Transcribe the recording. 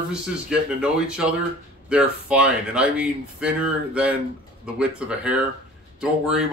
Surfaces getting to know each other, they're fine. And I mean thinner than the width of a hair. Don't worry.